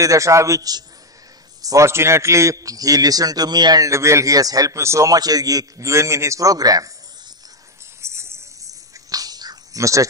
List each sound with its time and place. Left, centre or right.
0.0 s a man's voice: right
1.9 s a man's voice: right
3.8 s a man's voice: right
4.7 s a man's voice: right
6.5 s a man's voice: right
8.0 s a sound: right
9.8 s a man's voice: right